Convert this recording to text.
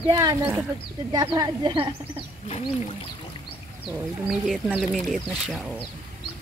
Diyan, nasa dyan. Ayan, oh. Oh, lumiliit na lumiliit na siya, oh.